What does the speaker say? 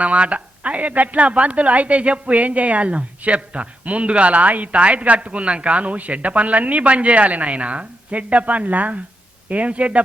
అన్నమాట. అయ్యే గట్లా పంతులు, అయితే చెప్పు ఏం చేయాలో. చెప్తా. ముందుగాల ఈ తాయెత్తు కట్టుకున్నాక నువ్వు షెడ్డ పనులన్నీ బంద్ చేయాలి నాయనా. చెడ్డ పండ్లా? ఏం చెడ్డ?